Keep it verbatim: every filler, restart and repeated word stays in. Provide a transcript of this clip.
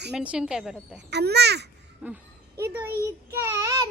ಮೆಣಸಿನ್ಕಾಯಿ ಬರುತ್ತೆ. ಅಮ್ಮ, ಇದು ಇದಕ್ಕೆ.